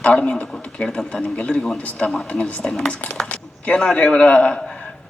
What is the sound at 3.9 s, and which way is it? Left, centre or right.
Speech, left.